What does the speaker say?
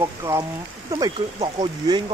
咁都未落過雨應該。